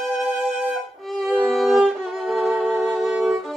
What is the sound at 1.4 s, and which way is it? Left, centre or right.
Music, centre.